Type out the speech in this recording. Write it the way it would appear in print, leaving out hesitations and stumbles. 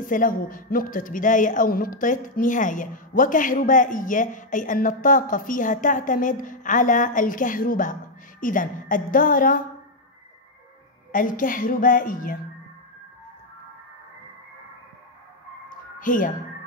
له نقطة بداية أو نقطة نهاية، وكهربائية أي أن الطاقة فيها تعتمد على الكهرباء. إذن الدارة الكهربائية هي.